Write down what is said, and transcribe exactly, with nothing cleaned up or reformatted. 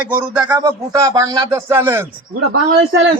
গরু দেখাবো গোটা বাংলাদেশ চ্যালেঞ্জ। গোটা বাংলাদেশ চ্যালেঞ্জ।